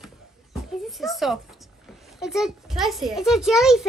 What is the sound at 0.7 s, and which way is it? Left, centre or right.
A child's voice, centre.